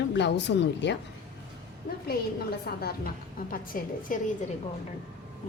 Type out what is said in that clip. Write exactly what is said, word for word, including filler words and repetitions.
ബ്ലൗസൊന്നുമില്ല. ഇത് പ്ലെയിൻ നമ്മുടെ സാധാരണ പച്ചയിൽ ചെറിയ ചെറിയ ഗോൾഡൻ.